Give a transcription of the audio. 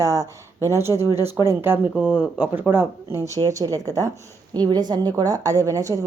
Vinayaka Chavithi videos కూడా ఇంకా మీకు ఒకటి కూడా నేను షేర్ చేయలేదు కదా. ఈ వీడియోస్ అన్నీ కూడా అదే వినాయక చవితి.